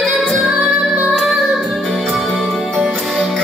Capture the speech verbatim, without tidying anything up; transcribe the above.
간절한 마음이.